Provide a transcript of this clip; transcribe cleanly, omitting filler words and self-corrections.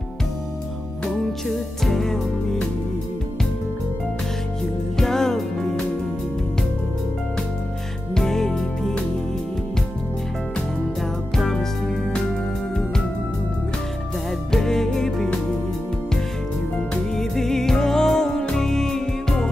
Won't you tell me you love me? Maybe, and I'll promise you that, baby, you'll be the only one.